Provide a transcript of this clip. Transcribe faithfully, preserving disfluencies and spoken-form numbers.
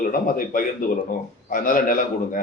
அதை பகிர்ந்து கொள்ளணும், அதனால நிலம் கொடுங்க.